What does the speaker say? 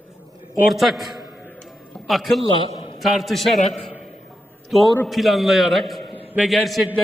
Ortak akılla tartışarak, doğru planlayarak ve gerçekleri.